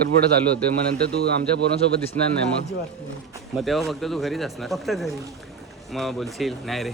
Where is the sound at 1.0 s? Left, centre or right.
Right.